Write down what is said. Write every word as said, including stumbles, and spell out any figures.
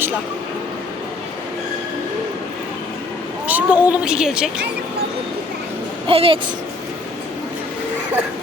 Şimdi oğlumunki gelecek. Evet.